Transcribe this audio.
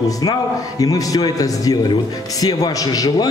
Узнал, и мы все это сделали. Вот все ваши желания.